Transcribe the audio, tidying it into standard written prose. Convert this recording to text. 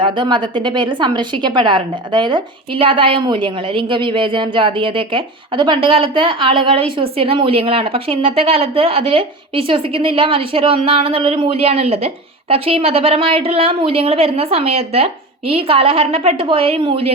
അത് മതത്തിന്റെ പേരിൽ സംരക്ഷിക്കപ്പെടാറുണ്ട്. അതായത് ഇല്ലാതായ മൂല്യങ്ങൾ, ലിംഗവിവേചനം, ജാതീയതയൊക്കെ അത് പണ്ട് കാലത്ത് ആളുകൾ വിശ്വസിച്ചിരുന്ന മൂല്യങ്ങളാണ്. പക്ഷെ ഇന്നത്തെ കാലത്ത് അതിൽ വിശ്വസിക്കുന്നില്ല. മനുഷ്യർ ഒന്നാണെന്നുള്ളൊരു മൂല്യമാണുള്ളത്. പക്ഷേ ഈ മതപരമായിട്ടുള്ള മൂല്യങ്ങൾ വരുന്ന സമയത്ത് ഈ കാലഹരണപ്പെട്ടു പോയ ഈ മൂല്യങ്ങൾ.